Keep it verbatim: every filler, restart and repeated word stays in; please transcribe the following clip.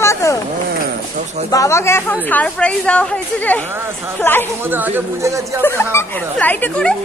তো বাবাকে এখন সারপ্রাইজ দেওয়া হয়েছে যে ফ্লাইটে করে।